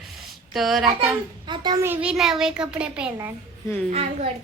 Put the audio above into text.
तर आता आता मी बी नवे कपडे पेरणार. आंघोळ.